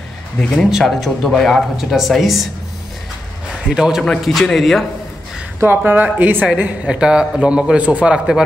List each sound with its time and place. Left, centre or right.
0.4 s speech: centre
0.7 s speech: centre
3.6 s speech: centre
5.6 s speech: right
6.1 s a man's voice: right